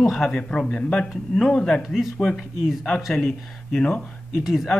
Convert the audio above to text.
Have a problem. But know that this work is actually, you know, it is.